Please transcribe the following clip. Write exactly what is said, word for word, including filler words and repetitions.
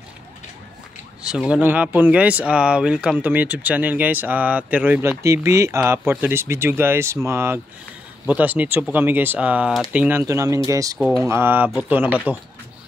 So magandang hapon guys, uh, welcome to my YouTube channel guys, uh, Teroy Vlog T V. Uh, for today's video guys, mag butas nitso po kami guys. Uh, tingnan to namin guys kung uh, buto na ba to.